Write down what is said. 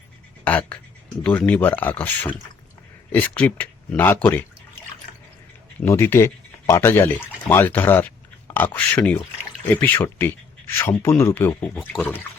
এক দুর্নিবার আকর্ষণ। স্ক্রিপ্ট না করে নদীতে পাটা জালে মাছ ধরার আকর্ষণীয় এপিসোডটি সম্পূর্ণরূপে উপভোগ করুন।